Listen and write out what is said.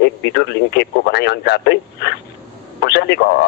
एक विदुर लिङथेपको भनाइ अनुसार चाहिँ कसैले।